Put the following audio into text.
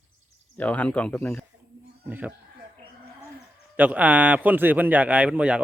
เดี๋ยวหันกล่องแป๊บนึงครับ นี่ครับ เจ้าคนซื้อเพิ่นอยากอายเพิ่นบ่อยาก